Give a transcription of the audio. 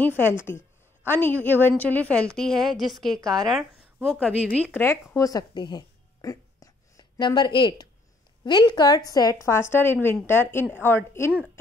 फैलती, अनइवेंचुअली फैलती है, जिसके कारण वो कभी भी क्रैक हो सकते हैं। Number 8, will curd set faster in winter in.